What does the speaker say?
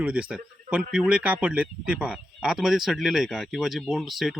पिवळे दिसतात, पण पिवळे का पडलेत ते पहा. आतमध्ये सडलेलं आहे का किंवा जे बोंड सेट.